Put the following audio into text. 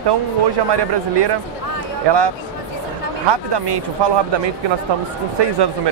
Então hoje a Maria Brasileira, ela rapidamente, eu falo rapidamente porque nós estamos com 6 anos no mercado.